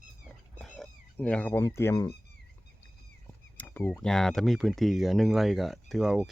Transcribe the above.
นี่นะครับผมเตรียม ปลูกหญ้าถ้ามีพื้นที่ก็1 ไร่ก็ถือว่าโอเค